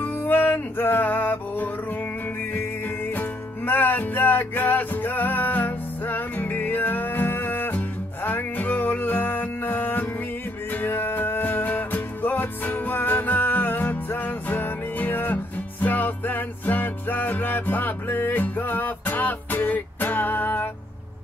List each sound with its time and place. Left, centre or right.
0.0 s music: left
3.1 s music: left